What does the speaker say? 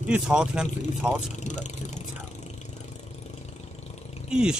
一朝天子一朝臣的这种产物，一。